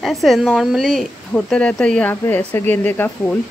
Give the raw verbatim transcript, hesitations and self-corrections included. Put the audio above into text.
ऐसे नॉर्मली होते रहता है यहाँ पे ऐसे गेंदे का फूल।